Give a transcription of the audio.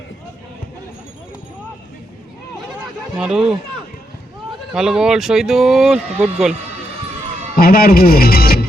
মারু, ভালো বল শহীদুল, গুড গোল। আবার গোল।